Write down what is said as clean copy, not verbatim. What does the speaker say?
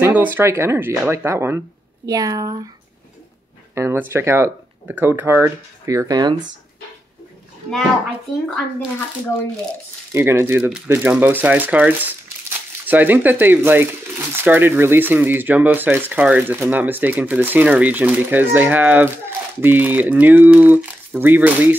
Single Strike Energy. I like that one. Yeah. And let's check out the code card for your fans. Now, I think I'm going to have to go in this. You're going to do the jumbo size cards? So I think that they've like started releasing these jumbo size cards, if I'm not mistaken, for the Sinnoh region, because they have the new re-release.